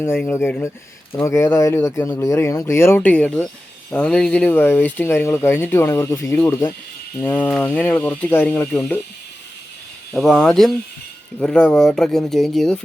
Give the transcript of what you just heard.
കാര്യങ്ങളൊക്കെ ആയിട്ടുണ്ട്. നമുക്ക് ഏതായാലും ഇതൊക്കെ ഒന്ന് ക്ലിയർ ചെയ്യണം. ക്ലിയർ ഔട്ട് ചെയ്യേണ്ടത് നല്ല രീതിയിൽ വേസ്റ്റും കാര്യങ്ങളൊക്കെ കഴിഞ്ഞിട്ട് വേണം ഇവർക്ക് ഫീഡ് കൊടുക്കാൻ. അങ്ങനെയുള്ള കുറച്ച് കാര്യങ്ങളൊക്കെ ഉണ്ട്. അപ്പോൾ ആദ്യം ഇവരുടെ വാട്ടറൊക്കെ ഒന്ന് ചേഞ്ച് ചെയ്ത്.